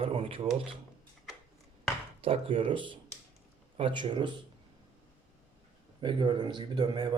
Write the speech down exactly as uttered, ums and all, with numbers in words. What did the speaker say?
on iki volt. Takıyoruz. Açıyoruz. Ve gördüğünüz gibi dönmeye